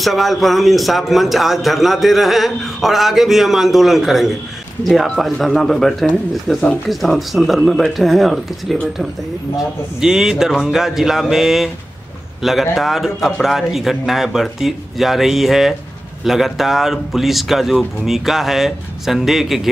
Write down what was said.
सवाल पर हम इंसाफ मंच आज धरना दे रहे हैं और आगे भी हम आंदोलन करेंगे। जी, आप आज धरना पे बैठे हैं, इसके किस संदर्भ में बैठे हैं और किस लिए बैठे हैं बताइए। जी, दरभंगा जिला में लगातार अपराध की घटनाएं बढ़ती जा रही है। लगातार पुलिस का जो भूमिका है संदेह के।